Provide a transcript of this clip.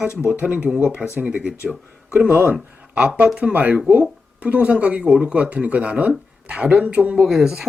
하지 못하는 경우가 발생이 되겠죠. 그러면 아파트 말고 부동산 가격이 오를 것 같으니까 나는 다른 종목에 대해서.